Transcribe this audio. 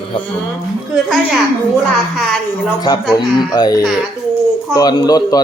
ครับผม คือถ้าอยากรู้ราคานี่เราก็ ครับผม จะหาดูข้อ ตอนรถตอน